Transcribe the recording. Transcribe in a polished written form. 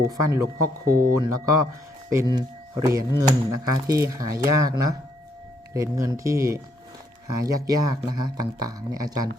ฝั้นหลวงพ่อคูณแล้วก็เป็นเหรียญเงินนะคะที่หายากนะ เหรียญเงินที่ หายากๆนะคะต่างๆเนี่ยอาจารย์